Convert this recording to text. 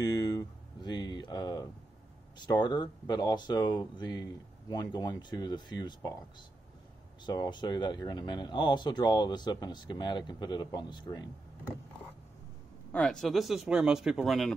To the starter, but also the one going to the fuse box. So I'll show you that here in a minute. I'll also draw all this up in a schematic and put it up on the screen. Alright, so this is where most people run into